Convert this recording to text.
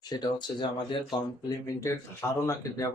সেটা হচ্ছে যে আমাদের কমপ্লিমেন্টের ধারণাকে।